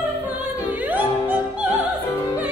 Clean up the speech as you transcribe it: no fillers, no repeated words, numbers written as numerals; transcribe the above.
(no speech)